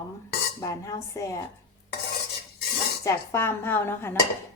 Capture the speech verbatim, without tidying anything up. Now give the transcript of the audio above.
บ้านเฮาแซ่บ มาจากฟาร์มเฮาเนาะค่ะเนาะ